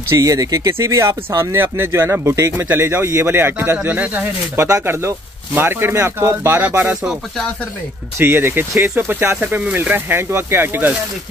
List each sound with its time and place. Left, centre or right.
0.1 s speech: right
4.6 s speech: right
7.0 s speech: centre
8.2 s speech: right